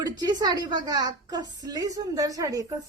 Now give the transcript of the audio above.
पुढची साडी बघा, कसली सुंदर साडी.